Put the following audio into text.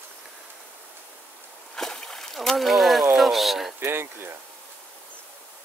Ale proszę. Pięknie.